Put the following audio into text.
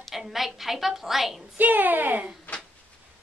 And make paper planes. Yeah!